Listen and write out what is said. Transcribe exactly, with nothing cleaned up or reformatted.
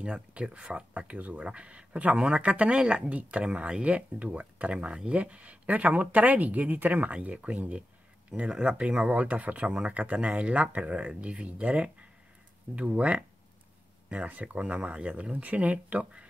Che fa la chiusura. Facciamo una catenella di tre maglie, due, tre maglie, e facciamo tre righe di tre maglie. Quindi nella, la prima volta facciamo una catenella per dividere, due nella seconda maglia dell'uncinetto.